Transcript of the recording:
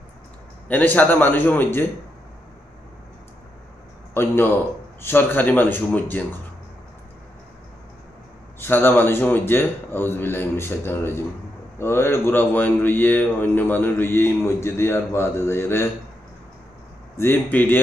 Ene sáda manúic ó moijjé, oinno sorkari manúic ó moijjé enkor. Sáda manúic ó moijjé, auzubillahi minash shaitanir rajim. Ói gura fuain roiyé, oinno manúic roiyé, moijjé de ar baade zaiyóre. Ziín PDF.